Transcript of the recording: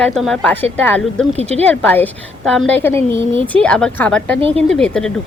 তোমার পাশেরটা আলুর দম, খিচুড়ি আর পায়েস। তো আমরা এখানে নিয়ে নিয়েছি। আবার খাবারটা নিয়ে কিন্তু ভেতরে ঢুক।